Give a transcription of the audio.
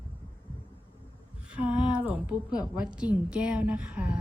ค่ะหลวงปู่เผือกวัดกิ่งแก้วนะคะ